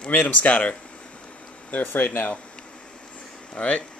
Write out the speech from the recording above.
We made them scatter. They're afraid now. Alright.